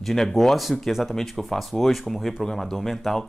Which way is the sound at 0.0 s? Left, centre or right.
Centre.